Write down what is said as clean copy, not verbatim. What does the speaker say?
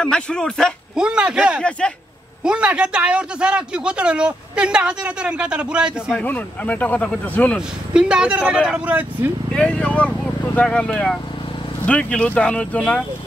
মাই শুরু করছে। হুন না খে। কি আছে? হুন না খে দায় অর্থ সারা কি কত হলো? 3টা হাজার তেরম কাতাটা বুড়াই দিছি। ভাই শুনুন, আমি একটা কথা কইতেছি শুনুন। 3টা হাজার কাতাটা বুড়াই দিছি। এই যে অল্প একটু জায়গা লইয়া 2 কিলো ধান হইতো না।